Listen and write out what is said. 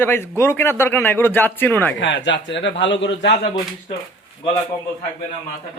ভাই গরু কেনার দরকার নাই, গরু যাচ্ছিল না আগে। হ্যাঁ যাচ্ছে, এটা ভালো গরু, যা যা বৈশিষ্ট্য, গলা কম্বল থাকবে না, মাথাটা।